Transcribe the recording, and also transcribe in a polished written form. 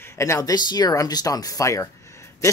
And now this year, I'm just on fire.